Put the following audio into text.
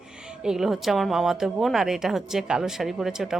এগুলো হচ্ছে আমার মামাতো বোন, আর এটা হচ্ছে কালো শাড়ি পরেছে ওটা।